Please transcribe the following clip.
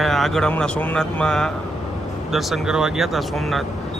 આગળ હમણાં સોમનાથમાં દર્શન કરવા ગયા હતા સોમનાથ.